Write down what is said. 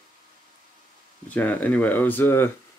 But yeah, anyway, I was